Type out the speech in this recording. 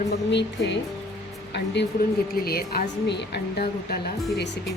मग मी इथे अंडी उकडून घेतलेली आहे. आज मी अंडा घोटाला ही रेसिपी.